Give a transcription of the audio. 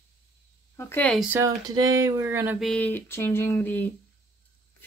Okay, so today we're going to be changing the